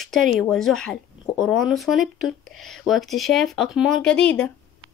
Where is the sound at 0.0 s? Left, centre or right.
Centre.